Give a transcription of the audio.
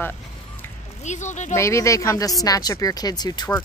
Maybe they come to snatch up your kids who twerk.